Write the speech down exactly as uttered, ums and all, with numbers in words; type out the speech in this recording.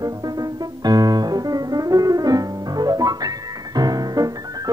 (no speech)